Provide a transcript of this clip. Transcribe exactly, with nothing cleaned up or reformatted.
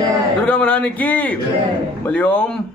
दुर्गा महारानी की। बोलिए ओम।